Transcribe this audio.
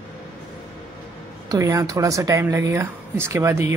तो यहाँ थोड़ा सा टाइम लगेगा, इसके बाद ये।